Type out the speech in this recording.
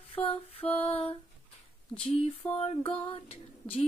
F, F. G for goat, G.